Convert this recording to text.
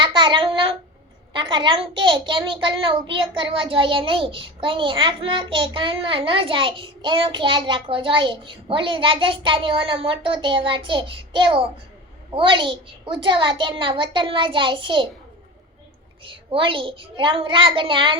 પાકા રંગ કે કેમિકલનો ઉપયોગ કરવો જોઈએ નહીં. કોઈની આંખમાં કે કાનમાં ન જાય તેનો ખ્યાલ રાખવો જોઈએ. હોળી રાજસ્થાનીઓનો મોટો તહેવાર છે. તેઓ હોળી ઉજવવા તેમના વતનમાં જાય છે. હોળી રંગ, રાગ અને આનંદ.